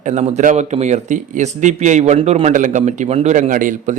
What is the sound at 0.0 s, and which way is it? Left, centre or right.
Speech, right.